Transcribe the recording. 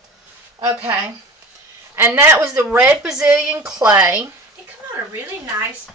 Okay. And that was the red Brazilian clay. It come out a really nice.